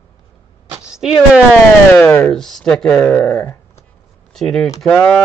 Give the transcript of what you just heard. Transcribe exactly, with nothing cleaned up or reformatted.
Steelers sticker. Two-dude card.